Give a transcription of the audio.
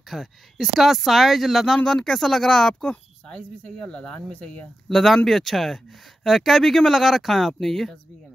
है। इसका साइज लदान उदान कैसा लग रहा है आपको? साइज भी सही है, लदान भी सही है। लदान भी अच्छा है। क्या बीघे में लगा रखा है आपने ये? 10 बीघे में।